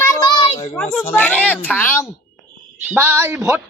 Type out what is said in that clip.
থাম ভাই, ভোট।